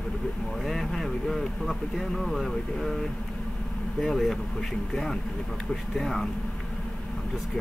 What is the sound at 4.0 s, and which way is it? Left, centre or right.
Speech, centre.